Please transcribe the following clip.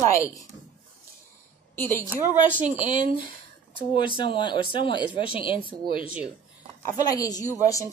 Like either you're rushing in towards someone or someone is rushing in towards you. I feel like it's you rushing.